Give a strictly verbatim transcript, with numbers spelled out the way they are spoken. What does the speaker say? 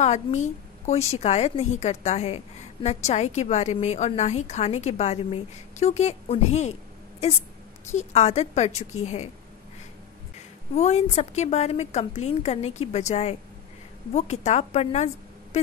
आदमी कोई शिकायत नहीं करता है, न चाय के बारे में और ना ही खाने के बारे में, क्योंकि उन्हें इसकी आदत पड़ चुकी है। वो इन सब के बारे में कंप्लेन करने की बजाय वो किताब पढ़ना पे।